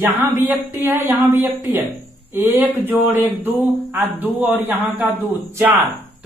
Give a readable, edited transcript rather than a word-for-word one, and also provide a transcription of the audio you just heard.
यहाँ भी एक टी है, यहाँ भी एक टी है, 1 जोड़ 1 2, और 2 और यहाँ का 2 4।